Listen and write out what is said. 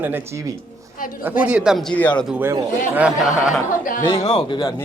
နည်းနည်းကြီးပြီ။အခုဒီအသက်မကြီးတွေကတော့သူပဲပေါ့။မင်းငါ့ကိုပြောပြ။